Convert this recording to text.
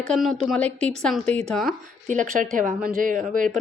तुम्हाला एक टीप सांगते इथं, ती लक्षात ठेवा, म्हणजे वेळ पण.